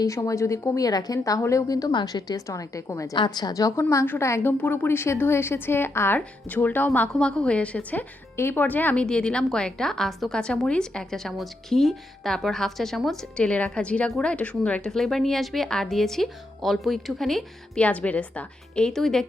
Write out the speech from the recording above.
এই সময় যদি কমিয়ে রাখেন তাহলেও কিন্তু মাংসের টেস্ট অনেকটাই কমে যায়। আচ্ছা, যখন মাংসটা একদম পুরোপুরি সেদ্ধ হয়ে এসেছে আর ঝোলটাও মাখো মাখো হয়ে এসেছে, এই পর্যায়ে আমি দিয়ে দিলাম কয়েকটা আস্ত কাঁচামরিচ, 1 চা চামচ ঘি, তারপর হাফ চা চামচ টেলে রাখা জিরা গুঁড়া, এটা সুন্দর একটা ফ্লেভার নিয়ে আসবে। আর দিয়েছি অল্প একটুখানি পেঁয়াজ বেরেস্তা। এই তোই।